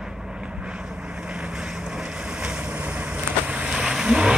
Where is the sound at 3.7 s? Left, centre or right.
Centre.